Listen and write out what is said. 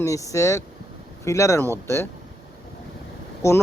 নিচে ফিলারের মধ্যে কোনো।